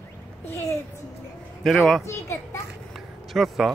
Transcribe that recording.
예, 내려와. 찍었다? 찍었어.